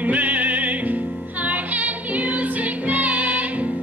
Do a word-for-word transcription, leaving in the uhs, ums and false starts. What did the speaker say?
Make. Heart and music make.